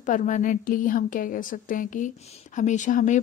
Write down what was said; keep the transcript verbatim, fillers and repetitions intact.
Permanently हम क्या कह सकते हैं कि हमेशा हमें।